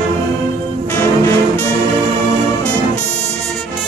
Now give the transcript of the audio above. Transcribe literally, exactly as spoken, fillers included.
(no speech)